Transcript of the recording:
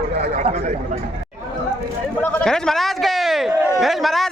Ganesh Maharaj के, గణేష్ మహారాజ్.